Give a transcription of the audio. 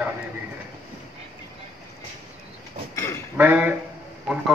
अभी भी है। मैं उनको।